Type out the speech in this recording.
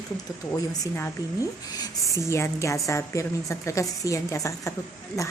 Kung totoo yung sinabi ni Xian Gaza. Pero minsan talaga si Xian Gaza,